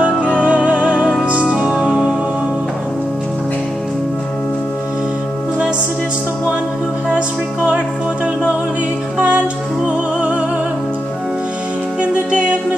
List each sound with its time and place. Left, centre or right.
0.0 s music: right
7.2 s music: right
9.8 s music: right
12.0 s music: right